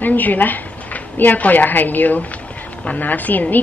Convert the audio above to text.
跟住咧，呢一個又係要聞下先，呢。